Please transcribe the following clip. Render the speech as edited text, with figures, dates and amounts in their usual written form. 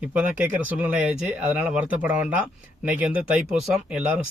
இப்போ தான் கேட்குற சூழ்நிலை ஆயிடுச்சு. அதனால் வருத்தப்பட வேண்டாம். இன்றைக்கி வந்து தைப்பூசம், எல்லாரும்.